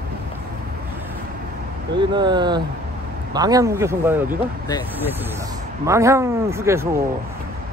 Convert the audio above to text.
여기는 망향휴게소인가요, 여기가? 네, 휴게소입니다. 망향휴게소.